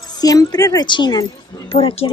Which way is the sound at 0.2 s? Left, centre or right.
Centre.